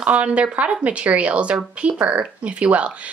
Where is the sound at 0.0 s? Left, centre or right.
Right.